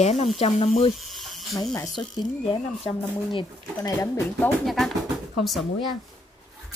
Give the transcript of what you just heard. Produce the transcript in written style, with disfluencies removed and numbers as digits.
Giá 550. Máy mã số 9 giá 550.000. Con này đánh biển tốt nha các anh, không sợ muối ăn.